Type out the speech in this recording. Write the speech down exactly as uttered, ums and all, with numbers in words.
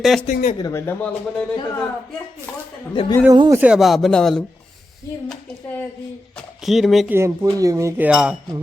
Testing નહીં કર્યું ભાઈ, દમાલો બનાવી નાખ્યો છે. ને બીજું શું છે બા બનાવેલું? ખીર મૂકી છે હજી. ખીર મેકી છે ને પૂરીઓ મેકી. આ.